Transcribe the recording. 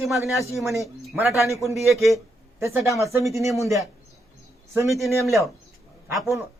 मागणी अशी म्हणे, मराठा आणि कुणबी एक आहे, त्यासाठी आम्हाला समिती नेमून द्या. समिती नेमल्यावर आपण.